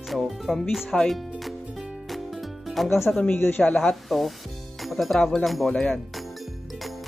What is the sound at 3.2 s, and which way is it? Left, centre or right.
Speech, left.